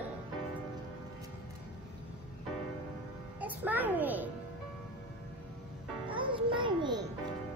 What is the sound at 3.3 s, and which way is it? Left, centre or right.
Music, centre.